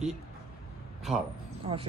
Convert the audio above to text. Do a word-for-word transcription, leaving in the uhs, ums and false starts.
How? Oh,